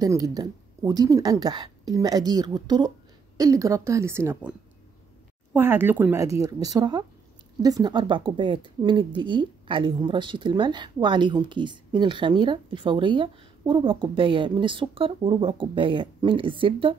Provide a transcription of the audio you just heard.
جدا، ودي من أنجح المقادير والطرق اللي جربتها للسينابون. وهعد لكم المقادير بسرعة. ضفنا 4 كوبايات من الدقيق، عليهم رشة الملح، وعليهم كيس من الخميرة الفورية، وربع كوباية من السكر، وربع كوباية من الزبدة.